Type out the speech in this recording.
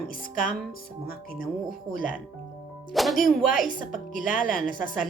Scam sa mga kinauukulan. Maging wais sa pagkilala na sa